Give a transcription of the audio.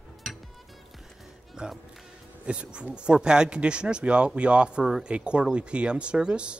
For pad conditioners, we offer a quarterly PM service.